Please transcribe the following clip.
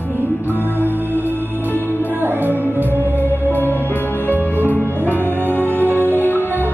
Đêm nay.